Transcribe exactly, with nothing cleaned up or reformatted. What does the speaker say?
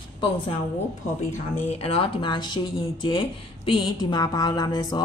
ပုံစံကိုဖော်ပေးထားမယ်။ အဲ့တော့ ဒီမှာရှေးရင်ကျဲပြီးရင် ဒီမှာဘာလာမလဲဆို